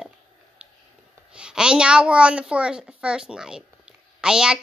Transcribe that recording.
And now we're on the first night. I